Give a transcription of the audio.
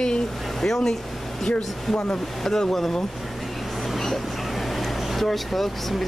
They only, here's another one of them. Door's closed. Somebody's